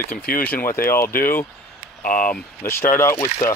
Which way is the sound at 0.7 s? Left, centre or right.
Left.